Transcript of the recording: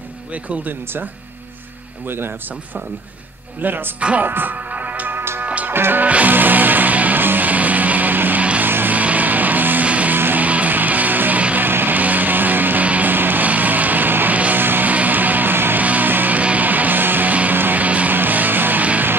We're called Inter, and we're going to have some fun. Let us pop!